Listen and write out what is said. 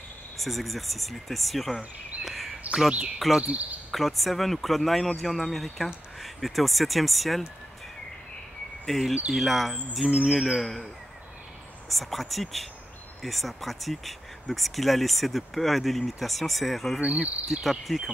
Ces exercices. Il était sur Cloud 7 ou Cloud 9, on dit en américain. Il était au septième ciel et il a diminué sa pratique et sa pratique. Donc ce qu'il a laissé de peur et de limitation, c'est revenu petit à petit.